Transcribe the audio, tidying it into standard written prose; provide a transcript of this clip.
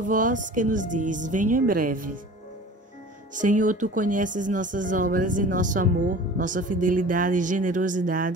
Voz que nos diz: venho em breve. Senhor, tu conheces nossas obras e nosso amor, nossa fidelidade e generosidade.